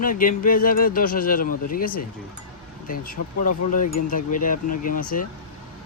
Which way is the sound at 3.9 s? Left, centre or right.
Left.